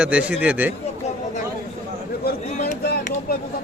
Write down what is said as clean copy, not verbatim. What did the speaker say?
দেশি দিয়ে দে।